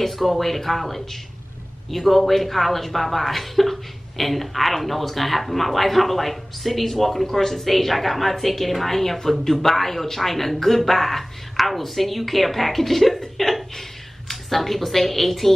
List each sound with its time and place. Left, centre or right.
0.0 s speech: centre